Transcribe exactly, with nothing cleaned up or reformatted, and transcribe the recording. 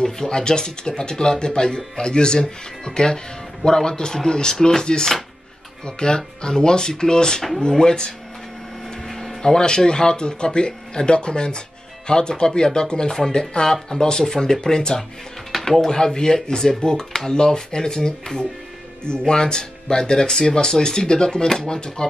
To adjust it to the particular paper you are using. Okay, what I want us to do is close this. Okay, and once you close, we wait. I want to show you how to copy a document, how to copy a document from the app and also from the printer. What we have here is a book, I Love Anything You, You Want by Derek Silver. So you stick the document you want to copy.